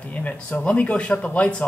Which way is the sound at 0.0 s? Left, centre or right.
Centre.